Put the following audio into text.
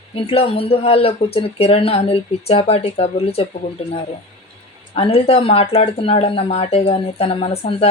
ఇంట్లో ముందు హాల్లో కూర్చుని కిరణ్, అనిల్ పిచ్చాపాటీ కబుర్లు చెప్పుకుంటున్నారు. అనిల్తో మాట్లాడుతున్నాడన్న మాటేగాని తన మనసంతా.